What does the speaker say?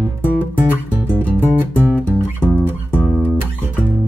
(no speech)